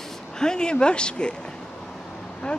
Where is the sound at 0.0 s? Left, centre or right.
Centre.